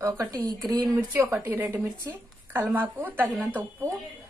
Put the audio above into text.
ఒకటి గ్రీన్ మిర్చి, ఒకటి రెడ్ మిర్చి, కల్మాకు, తగినంత ఉప్పు.